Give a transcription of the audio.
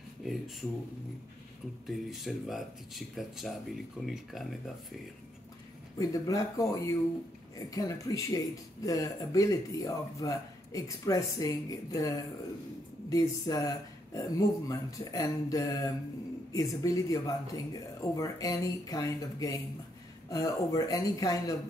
E su tutti gli selvatici cacciabili con il cane da ferma. With the Bracco you can appreciate the ability of expressing this movement and his ability of hunting over any kind of game, over any kind of